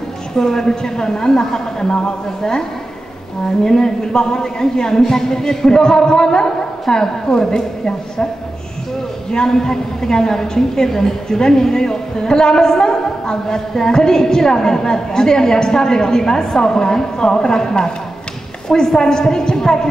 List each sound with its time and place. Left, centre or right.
0.4 s a woman's voice: centre
3.6 s a woman's voice: left
9.5 s a woman's voice: centre